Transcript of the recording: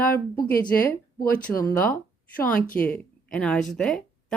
Bu gece bu açılımda şu anki enerjide.